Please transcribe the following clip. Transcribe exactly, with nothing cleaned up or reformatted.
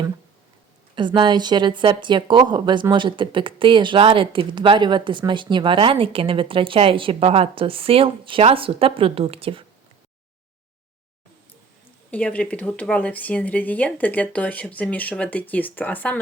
Знаючи рецепт якого ви зможете пекти, жарити, відварювати смачні вареники, не витрачаючи багато сил, часу та продуктів. Я вже підготувала всі інгредієнти для того, щоб замішувати тісто, а саме